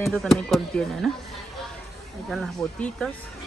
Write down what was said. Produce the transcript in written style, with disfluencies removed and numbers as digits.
Dentro también contiene, ¿no? Ahí están las botitas.